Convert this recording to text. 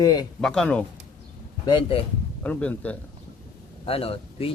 Magkano? 20. Anong 20? Ano, 20.